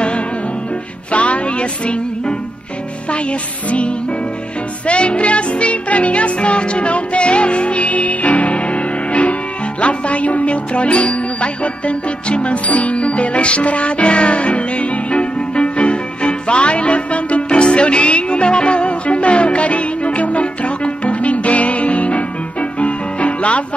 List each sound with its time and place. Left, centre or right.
1.1 s music: left